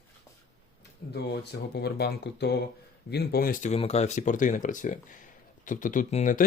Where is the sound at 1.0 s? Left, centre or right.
Left.